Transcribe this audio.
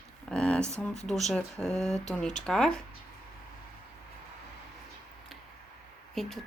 Są w dużych doniczkach. I